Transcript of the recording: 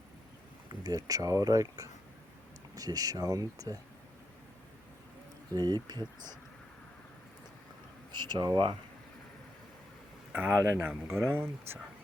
Wieczorek, 10 lipiec, pszczoła, ale nam gorąco.